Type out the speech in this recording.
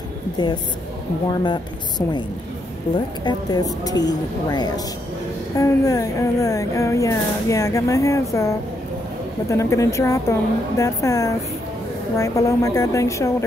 This warm-up swing. Look at this T-rash. Oh, look, oh, look, oh, yeah, I got my hands up. But then I'm going to drop them that fast, right below my goddamn shoulder.